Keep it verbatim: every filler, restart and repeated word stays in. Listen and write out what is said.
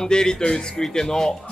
デリという作り手の。